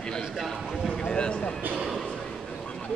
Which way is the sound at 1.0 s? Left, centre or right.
Left.